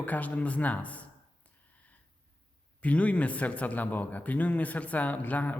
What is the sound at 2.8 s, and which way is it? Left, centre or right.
A man's voice, centre.